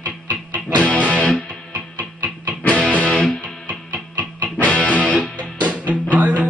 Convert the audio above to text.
I don't.